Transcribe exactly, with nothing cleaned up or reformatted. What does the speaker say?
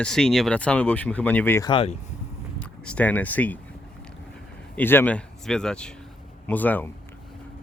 Tennessee nie wracamy, bo byśmy chyba nie wyjechali z Tennessee. Idziemy zwiedzać muzeum.